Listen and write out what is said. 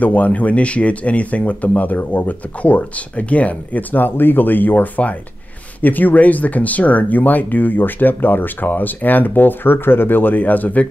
The one who initiates anything with the mother or with the courts. Again, it's not legally your fight. If you raise the concern, you might do your stepdaughter's cause and both her credibility as a victim.